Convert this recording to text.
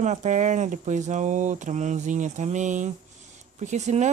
Uma perna, depois a outra, mãozinha também. Porque senão.